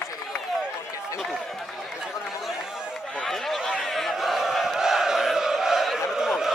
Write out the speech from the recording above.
¿Por qué? Bueno, dame tu móvil.